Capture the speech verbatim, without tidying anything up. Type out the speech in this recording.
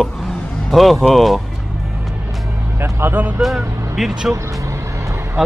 Ho ho. Yani Adana'da birçok.